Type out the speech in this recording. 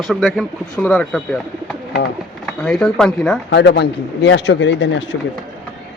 দর্শক দেখেন খুব সুন্দর আরেকটা পেয়ার। হ্যাঁ। হ্যাঁ, এটা পাঙ্কি না? হ্যাঁ, এটা পাঙ্কি, এটা অ্যাশ চোখের, এই দেন অ্যাশ চোখের।